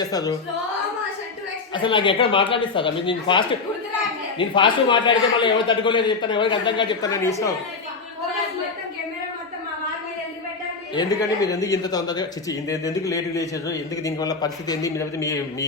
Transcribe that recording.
చేస్తారు? అసలు నాకు ఎక్కడ మాట్లాడిస్తారా మీరు? నేను ఫాస్ట్ మాట్లాడితే మళ్ళీ ఎవరు తట్టుకోలేదు చెప్తాను, ఎవరికి అర్థం కాదు చెప్తాను, నేను ఇష్టం. ఫోకస్ మొత్తం, కెమెరా మొత్తం మా వారి మీద ఎందుకు పెట్టారు మీరు? ఎందుకంటే మీరు ఎందుకు ఇంత తొందరగా చిచ్చి ఎందుకు లేటు లేచారు? ఎందుకు దీనివల్ల పరిస్థితి ఏంది? మీరు మీ మీ.